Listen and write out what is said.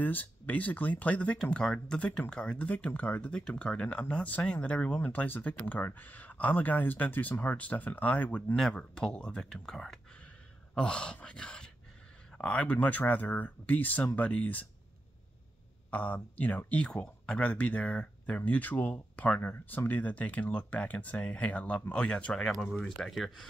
Is basically play the victim card, the victim card, the victim card, the victim card. And I'm not saying that every woman plays the victim card. I'm a guy who's been through some hard stuff, and I would never pull a victim card. Oh, my God. I would much rather be somebody's, equal. I'd rather be their mutual partner, somebody that they can look back and say, hey, I love them. Oh, yeah, that's right. I got my movies back here.